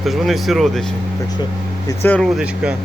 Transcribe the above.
Тож вони всі родичі. Так що і це родичка.